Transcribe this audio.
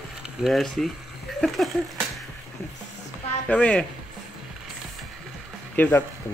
There, see? Come here. Give that to me.